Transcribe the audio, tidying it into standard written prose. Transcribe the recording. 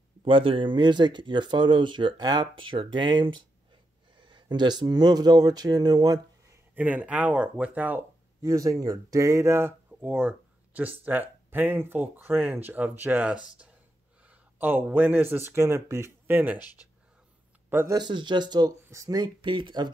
Whether your music, your photos, your apps, your games, and just move it over to your new one in an hour without using your data or just that painful cringe of just, oh, when is this going to be finished? But this is just a sneak peek of